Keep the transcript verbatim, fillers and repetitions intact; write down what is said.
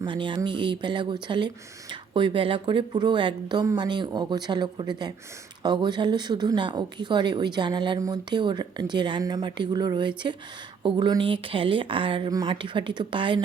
মানে আমি এই বেলা গোছালে ওই বেলা করে পুরো একদম মানে অগোছালো করে দেয়। অগোছালো শুধু না, ও কী করে, ওই জানালার মধ্যে ওর যে রান্নাবাটিগুলো রয়েছে ওগুলো নিয়ে খেলে, আর মাটি ফাটি তো পায় না।